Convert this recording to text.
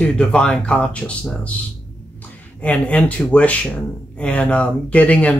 To divine consciousness and intuition and getting in